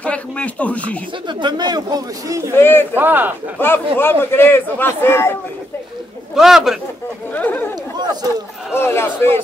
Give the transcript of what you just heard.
Que é que comeste hoje? Senta também um pouquinho. Senta! Vá, vá, magreza, vá, senta-te. Dobra-te! Olha a festa.